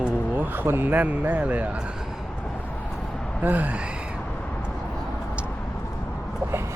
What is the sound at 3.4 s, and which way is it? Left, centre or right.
Speech, right.